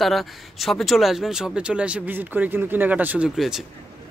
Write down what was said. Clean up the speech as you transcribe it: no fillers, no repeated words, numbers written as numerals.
তারা শপে চলে আসবেন, শপে চলে এসে ভিজিট করে কিন্তু কেনাকাটার সুযোগ রয়েছে।